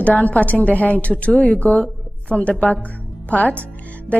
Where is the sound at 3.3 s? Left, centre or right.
Left.